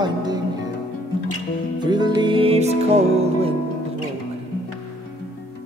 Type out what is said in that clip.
Winding hill, through the leaves the cold wind had woken.